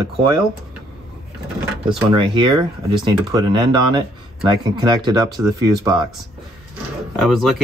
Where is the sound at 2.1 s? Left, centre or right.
Centre.